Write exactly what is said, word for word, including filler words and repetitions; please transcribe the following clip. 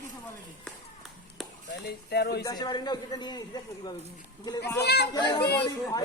তাহলে তেরো হইছে। উইকেটটা নিয়ে নিয়েছি, দেখছো কিভাবে?